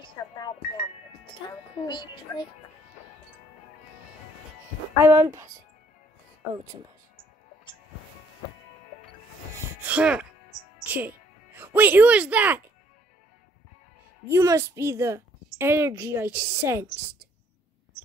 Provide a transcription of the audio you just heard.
Cool, actually. I'm unpausing. Oh, it's unpausing. Huh. Okay. Wait, who is that? You must be the energy I sensed.